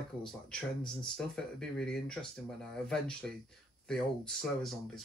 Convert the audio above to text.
Like trends and stuff. It would be really interesting when I eventually the old slower zombies.